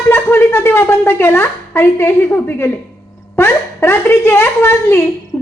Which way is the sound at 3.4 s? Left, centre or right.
Left.